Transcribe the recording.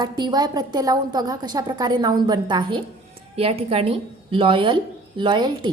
TY प्रत्यय लावून बघा कशा प्रकारे नाऊन बनत आहे. या ठिकाणी लॉयल, लॉयल्टी.